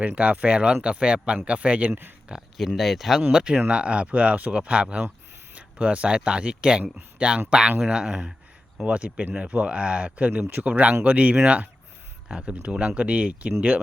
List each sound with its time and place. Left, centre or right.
0.0 s speech: right
1.9 s speech: right
2.6 s speech: centre
3.3 s speech: centre